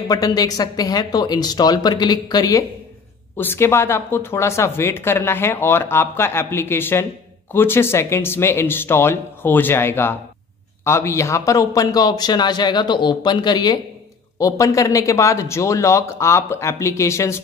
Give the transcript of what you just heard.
Button देख सकते हैं, तो इंस्टॉल पर क्लिक करिए। उसके बाद आपको थोड़ा सा वेट करना है और आपका एप्लीकेशन कुछ सेकंड्स में इंस्टॉल हो जाएगा। अब यहाँ पर ओपन का ऑप्शन आ जाएगा तो ओपन करिए। ओपन करने के बाद जो लॉक आप एप्लीकेशंस